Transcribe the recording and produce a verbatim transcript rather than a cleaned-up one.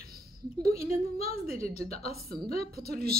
Bu inanılmaz derecede aslında patolojik.